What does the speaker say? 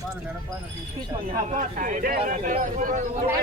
Meron pa.